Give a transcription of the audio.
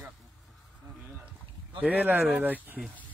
Έλα ρε, Λάκη.